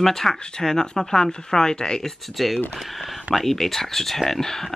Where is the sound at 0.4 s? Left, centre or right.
Left.